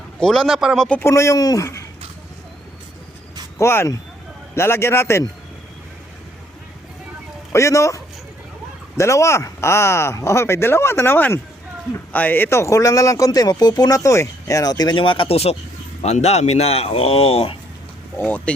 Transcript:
Kulang na para mapupuno yung kuan. Lalagyan natin. O yun oh. Dalawa. Ah, oh, may dalawa na naman. Ay, ito, kulang na lang konti. Mapupuno to eh. Ayan oh, tingnan nyo mga katusok. Ang dami na. Oh. Oh,